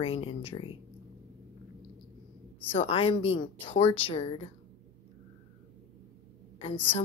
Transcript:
Brain injury. So I am being tortured, and